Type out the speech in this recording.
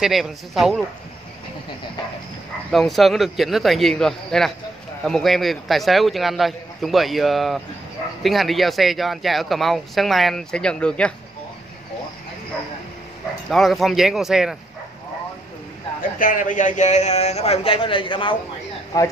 Xe đẹp thành xe xấu luôn. Đồng sơn nó được chỉnh hết toàn diện rồi. Đây nè, là một em tài xế của Trần Anh đây, chuẩn bị tiến hành đi giao xe cho anh trai ở Cà Mau. Sáng mai anh sẽ nhận được nhé. Đó là cái phong dáng con xe nè. Em trai này bây giờ về nó bay con trai mới lên Cà Mau.